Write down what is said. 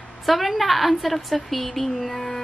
Sobrang ang sarap sa feeling na